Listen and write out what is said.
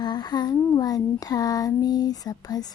Ahaṃ vandāmi sabbaso.